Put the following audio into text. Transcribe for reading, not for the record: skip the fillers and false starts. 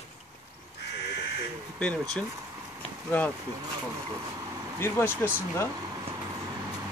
Benim için rahat bir kontrol. Bir başkasında.